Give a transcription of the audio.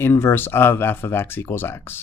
inverse of f of x equals x.